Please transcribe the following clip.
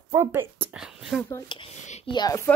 For a bit. So like, yeah.